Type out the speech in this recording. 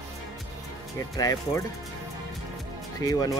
ये ट्राइपॉड 311।